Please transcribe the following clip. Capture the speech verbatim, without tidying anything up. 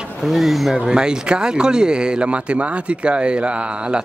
Esprimere. Ma i calcoli e la matematica e la, la